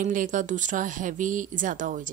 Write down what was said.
लेगा, दूसरा हैवी ज़्यादा हो जाएगा।